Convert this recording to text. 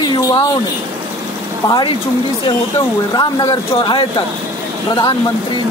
युवाओं ने पहाड़ी चुंगी से होते हुए रामनगर चौराहे तक प्रधानमंत्री।